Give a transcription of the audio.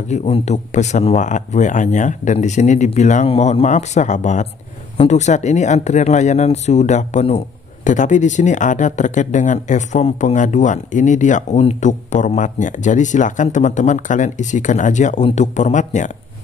Untuk pesan WA-nya, dan di sini dibilang mohon maaf sahabat, untuk saat ini antrian layanan sudah penuh. Tetapi di sini ada terkait dengan e-form pengaduan. Ini dia untuk formatnya. Jadi silahkan teman-teman kalian isikan aja untuk formatnya.